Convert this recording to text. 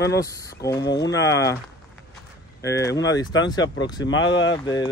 Menos como una distancia aproximada de